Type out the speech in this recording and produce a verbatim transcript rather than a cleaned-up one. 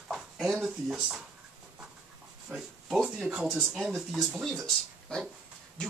and the theist, right? Both the occultist and the theist believe this, right? You